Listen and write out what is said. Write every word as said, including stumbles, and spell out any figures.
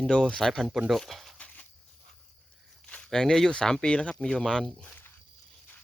อินโดสายพันธุ์ปนโด แปลงนี้อายุ สาม ปีแล้วครับ มีประมาณ